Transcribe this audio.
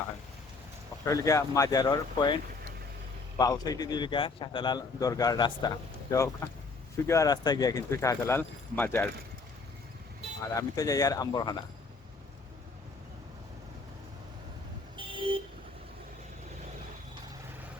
আর ওটা গিয়া মাজারর পয়েন্ট, বাউ সাইডে দিলে গিয়া শাহজালাল দরগার রাস্তা। তো সোজা রাস্তা গিয়া কিন্তু শাহজালাল মাজার। আর আমি তো যাইয়ার আম্বরখানা।